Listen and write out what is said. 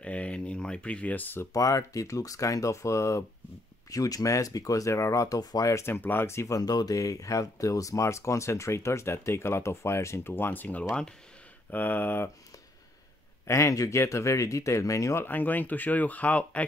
And in my previous part, it looks kind of a huge mess because there are a lot of wires and plugs, even though they have those Marss concentrators that take a lot of wires into one single one. And you get a very detailed manual. I'm going to show you how